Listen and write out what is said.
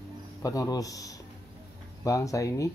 Penerus bangsa ini.